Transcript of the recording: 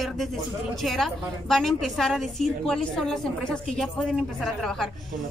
Desde su trinchera van a empezar a decir cuáles son las empresas que ya pueden empezar a trabajar.